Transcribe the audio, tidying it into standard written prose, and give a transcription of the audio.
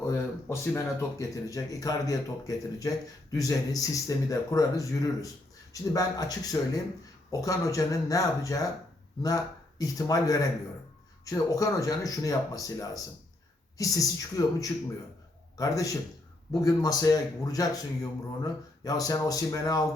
Osimhen'e top getirecek, Icardi'ye top getirecek. Düzeni, sistemi de kurarız, yürürüz. Şimdi ben açık söyleyeyim, Okan Hoca'nın ne yapacağına ihtimal veremiyorum. Şimdi Okan Hoca'nın şunu yapması lazım. Hissesi çıkıyor mu? Çıkmıyor. Kardeşim, bugün masaya vuracaksın yumruğunu. Ya sen Osimhen'i aldın.